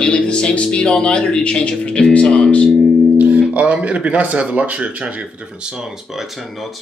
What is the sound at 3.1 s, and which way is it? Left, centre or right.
Guitar, right.